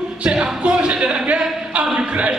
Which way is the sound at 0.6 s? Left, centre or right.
Right.